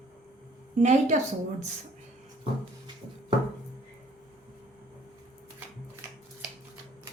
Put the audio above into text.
Knight of Swords.